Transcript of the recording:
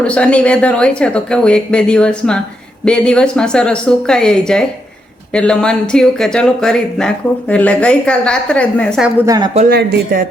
Sunny weather હોય છે તો કેવું 1-2 દિવસમાં, 2 દિવસમાં સરસ સુકાઈ જાય. એટલે મન થયું કે ચલો કરી જ નાખું. એટલે ગઈકાલ રાત્રે જ મેં સાબુદાણા પલાળી દીધા.